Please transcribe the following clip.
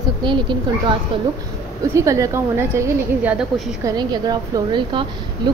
सकते हैं, लेकिन कंट्रास्ट का लुक उसी कलर का होना चाहिए। लेकिन ज़्यादा कोशिश करें कि अगर आप फ्लोरल का लुक।